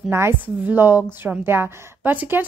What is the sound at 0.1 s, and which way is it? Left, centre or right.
A woman's voice, right.